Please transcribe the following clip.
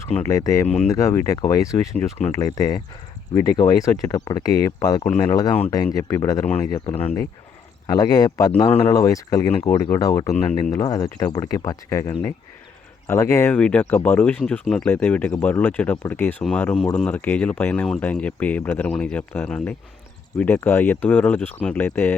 చూసుకున్నట్లయితే ముందుగా వీటి యొక్క వయసు విషయం చూసుకున్నట్లయితే వీటి యొక్క వయసు వచ్చేటప్పటికి 11 నెలలుగా ఉంటాయని చెప్పి బ్రదర్ మనకి చెప్తున్నారండి. అలాగే 14 నెలల వయసు కలిగిన కోడి కూడా ఒకటి ఉందండి ఇందులో, అది వచ్చేటప్పటికి పచ్చకాకండి. అలాగే వీటి యొక్క బరువు విషయం చూసుకున్నట్లయితే వీటి యొక్క బరువులు వచ్చేటప్పటికి సుమారు 3.5 కేజీల పైనే ఉంటాయని చెప్పి బ్రదర్ మనకి చెప్తున్నారండి. వీటి యొక్క ఎత్తు వివరాలు చూసుకున్నట్లయితే.